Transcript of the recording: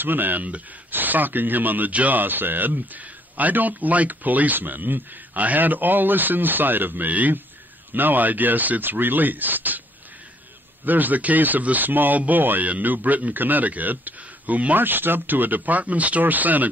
And socking him on the jaw said, "I don't like policemen. I had all this inside of me. Now I guess it's released." There's the case of the small boy in New Britain, Connecticut, who marched up to a department store Santa